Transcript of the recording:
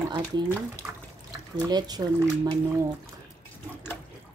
Ating lechon manok.